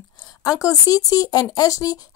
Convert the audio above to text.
Uncle CT and Ashley.